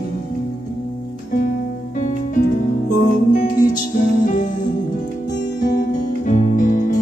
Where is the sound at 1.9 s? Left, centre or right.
Left.